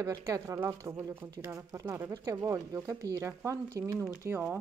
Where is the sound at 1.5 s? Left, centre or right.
Right.